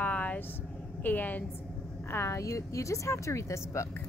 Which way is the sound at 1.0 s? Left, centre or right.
Left.